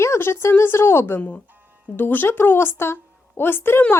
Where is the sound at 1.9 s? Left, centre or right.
Left.